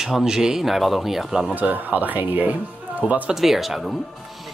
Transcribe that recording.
Changer. Nou, we hadden nog niet echt plannen, want we hadden geen idee hoe wat we het weer zou doen.